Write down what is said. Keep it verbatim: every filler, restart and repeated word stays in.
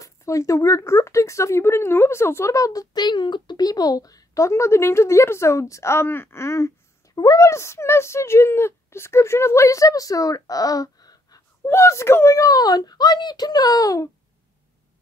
Like the weird cryptic stuff you put in the new episodes. What about the thing with the people talking about the names of the episodes? Um, mm, what about this message in the description of the latest episode? Uh, what's going on? I need to know!